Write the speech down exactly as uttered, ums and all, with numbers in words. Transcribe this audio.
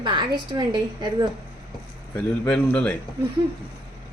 బాగా ఇష్టం అండి. అదిగో. వెల్లుల్లిపాయలు ఉండాలి.